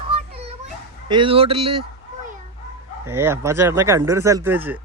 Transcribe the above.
ഏത് ഹോട്ടലില്? അപ്പ ചേട്ടനെ കണ്ടൊരു സ്ഥലത്ത് വെച്ച്.